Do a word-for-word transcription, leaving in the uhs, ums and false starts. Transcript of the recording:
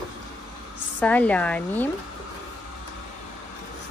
Салями.